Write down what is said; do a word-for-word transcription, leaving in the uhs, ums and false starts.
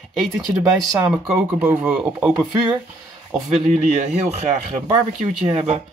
Etentje erbij, samen koken boven op open vuur? Of willen jullie heel graag een barbecue'tje hebben?